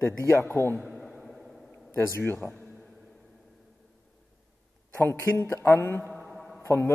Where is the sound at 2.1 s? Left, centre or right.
Left.